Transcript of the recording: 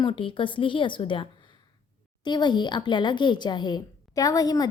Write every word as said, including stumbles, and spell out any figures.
मोठी कसलीही असू द्या, ती वही आपल्याला घ्यायची आहे. त्या वहीमध्ये.